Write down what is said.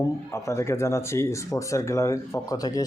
আপনাদেরকে জানাচ্ছি স্পোর্টসের গ্যালারির পক্ষ থেকে।